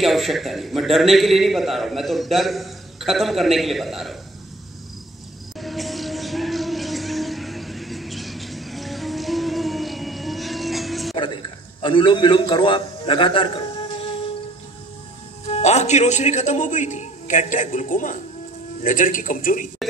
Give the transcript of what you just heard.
आवश्यकता नहीं। मैं डरने के लिए नहीं बता रहा हूं, मैं तो डर खत्म करने के लिए बता रहा हूं। पर देखा, अनुलोम विलोम करो आप, लगातार करो। आंख की रोशनी खत्म हो गई थी, कैटरेक्ट, ग्लूकोमा, नजर की कमजोरी।